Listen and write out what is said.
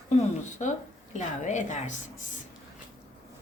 Ununuzu ilave edersiniz.